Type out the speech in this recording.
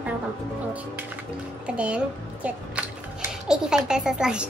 Parang ito din. Cute. 85 pesos lang siya.